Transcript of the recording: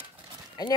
Anh em.